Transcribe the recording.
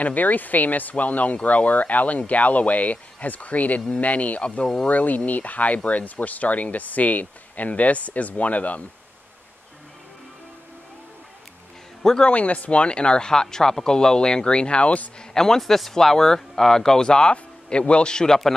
And a very famous, well-known grower, Alan Galloway, has created many of the really neat hybrids we're starting to see, and this is one of them. We're growing this one in our hot tropical lowland greenhouse, and once this flower goes off, it will shoot up another.